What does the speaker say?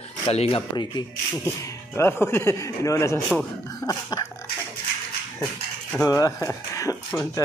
Kalingap Ricky. Inuna sa. Punta.